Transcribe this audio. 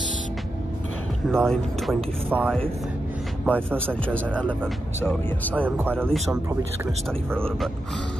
9:25. My first lecture is at 11, so yes, I am quite early, so I'm probably just going to study for a little bit.